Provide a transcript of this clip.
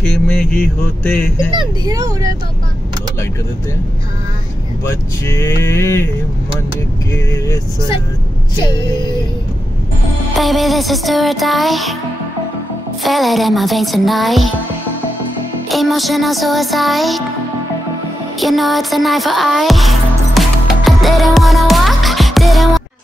में ही होते हैं। इतना अंधेरा हो रहा है पापा। लो लाइट कर देते हैं। हाँ। बच्चे मन के सच्चे। Baby, this is do or die. Feel it in my veins tonight. Emotional suicide. You know it's an eye for eye. I didn't wanna walk, didn't.